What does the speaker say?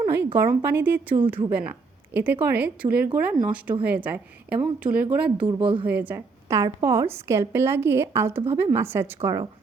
কখনোই গরম পানি দিয়ে চুল ধুবে না, এতে করে চুলের গোড়া নষ্ট হয়ে যায় এবং চুলের গোড়া দুর্বল হয়ে যায়। তারপর স্ক্যাল্পে লাগিয়ে আলতোভাবে মাসাজ করো।